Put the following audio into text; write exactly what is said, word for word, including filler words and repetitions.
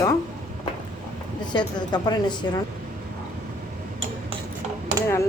இது சேர்த்ததுக்கப்புறம் என்ன செய்கிறோம், இது நல்லா.